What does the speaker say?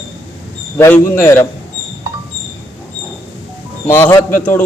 വൈകുന്നേരം മാഹാത്മ്യത്തോടു.